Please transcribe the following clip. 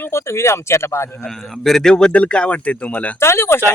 कोणतं होईल आमच्या बा. बिरदेव बद्दल काय वाटतंय तुम्हाला? चांगली गोष्ट आहे.